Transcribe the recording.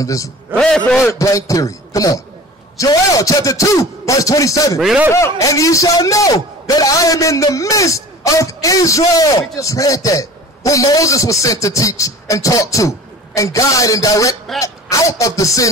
Of Israel. Blank period. Come on. Joel chapter 2, verse 27. Bring it up. And ye shall know that I am in the midst of Israel. We just read that. Who Moses was sent to teach and talk to and guide and direct back out of the sin.